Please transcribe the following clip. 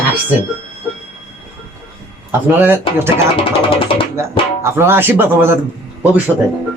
হাসছেন। আপনারা একটা গান ভালো ভালো শুনবা, আপনারা আশীর্বাদ হবে যাতে ভবিষ্যতে।